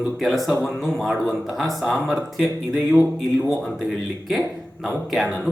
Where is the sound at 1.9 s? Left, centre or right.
Centre.